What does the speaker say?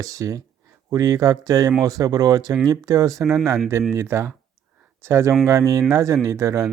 것이 우리 각자의 모습으로 정립되어서는 안 됩니다. 자존감이 낮은 이들은